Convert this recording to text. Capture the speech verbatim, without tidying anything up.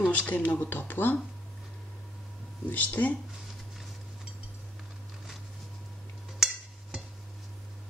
Още е много топла. Вижте.